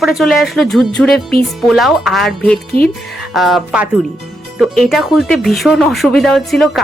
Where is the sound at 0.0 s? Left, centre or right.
Centre.